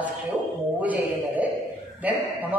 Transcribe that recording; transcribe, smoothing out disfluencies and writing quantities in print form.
Screw move ചെയ്യുന്നത്. Then നമ്മൾ